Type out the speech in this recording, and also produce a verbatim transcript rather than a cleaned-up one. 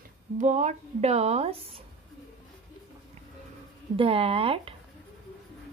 What does that?